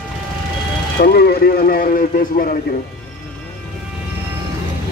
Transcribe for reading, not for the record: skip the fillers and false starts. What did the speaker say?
சண்முக வடிவேலன் அவர்களை பேசுமாறு அழைக்கிறேன்.